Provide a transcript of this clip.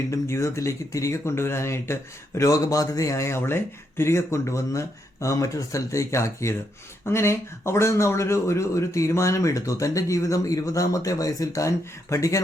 വീണ്ടും ജീവിതത്തിലേക്ക് തിരികെ കൊണ്ടുവരാനായിട്ട് രോഗബാധിതയായ അവളെ തിരികെ കൊണ്ടുവന്ന് മറ്റൊരു സ്ഥലത്തേക്ക് ആക്കിയത്. അങ്ങനെ അവിടെ നിന്ന് അവളൊരു ഒരു ഒരു തീരുമാനമെടുത്തു. തന്റെ ജീവിതം 20-ാമത്തെ വയസ്സിൽ താൻ പഠിക്കാൻ